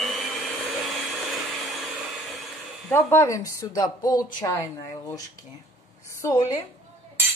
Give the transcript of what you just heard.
Добавим сюда пол чайной ложки соли.